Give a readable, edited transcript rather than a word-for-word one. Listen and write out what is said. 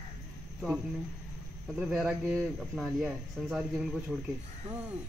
तो आपने मतलब वैराग्य अपना लिया है संसारी जीवन को छोड़ के। हाँ।